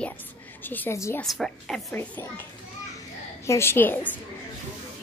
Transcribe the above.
Yes. She says yes for everything. Here she is.